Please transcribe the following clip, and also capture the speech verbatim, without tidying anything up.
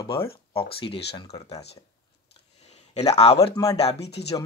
પ્રબળ ઓક્સિડેશન કરતા છે. એટલે આવર્તમાં ડાબીથી જમણી.